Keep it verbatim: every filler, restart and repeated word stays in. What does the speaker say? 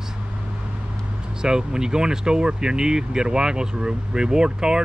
So when you go in the store, if you're new, you can get a Weigel's re- reward card.